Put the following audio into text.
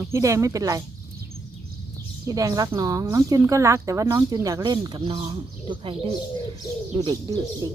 พี่แดงไม่เป็นไร พี่แดงรักน้อง น้องจุนก็รัก แต่ว่าน้องจุนอยากเล่นกับน้อง ดูใครดื้อ ดูเด็กดื้อเด็ก